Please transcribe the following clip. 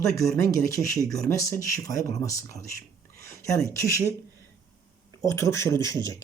Burada görmen gereken şeyi görmezsen şifayı bulamazsın kardeşim. Yani kişi oturup şöyle düşünecek.